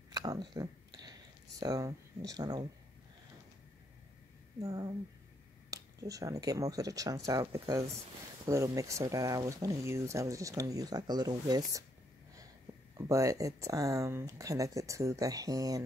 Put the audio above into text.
honestly. So I'm just gonna just trying to get most of the chunks out because the little mixer that I was gonna use, I was just gonna use like a little whisk, but it's connected to the hand.